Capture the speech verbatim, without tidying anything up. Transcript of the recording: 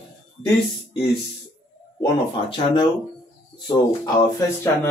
This is one of our channel. So our first channel.